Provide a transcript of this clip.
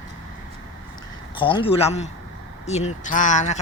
ของอยู่ลำ อินทรานะ